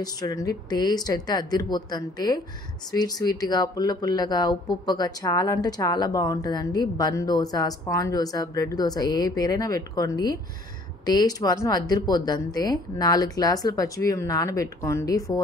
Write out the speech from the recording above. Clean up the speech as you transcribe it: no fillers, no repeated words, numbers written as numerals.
చూడండి, టేస్ట్ అయితే అదిరిపోతుంటే స్వీట్ స్వీట్గా, పుల్ల పుల్లగా, ఉప్పు ఉప్పగా చాలా అంటే చాలా బాగుంటుందండి. Bun dosa, sponge dosa, bread dosa ఏ పేరైనా పెట్టుకోండి, టేస్ట్ మాత్రం అదిరిపోద్ది అంతే. 4 గ్లాసులు పచ్చిబియ్యం నానబెట్టుకోండి. 4